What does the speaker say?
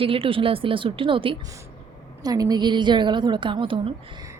गेली ट्युशनला, आज तिला सुट्टी नव्हती आणि मी गेली जळगावला, थोडं काम होतं म्हणून.